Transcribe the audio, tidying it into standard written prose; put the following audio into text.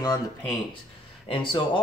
On the paint. And so all